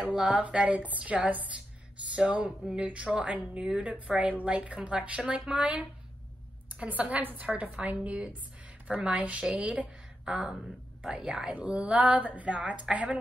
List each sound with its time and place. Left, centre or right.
0.1 s a woman's voice: right
6.9 s a woman's voice: right
7.4 s a woman's voice: right
10.2 s a woman's voice: centre
11.5 s a woman's voice: right